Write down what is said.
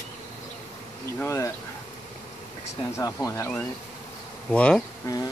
You know that extends out more that way? What? Yeah.